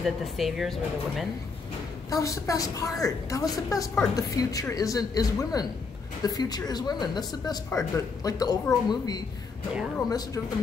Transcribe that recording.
That the saviors were the women? That was the best part. That was the best part. The future is women. The future is women. That's the best part. The overall movie, the overall message of the